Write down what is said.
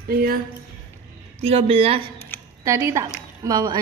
Iya. 13. Tadi tak bawa.